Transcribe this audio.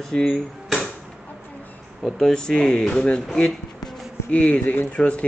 시? 어떤 시? 그러면 it is interesting.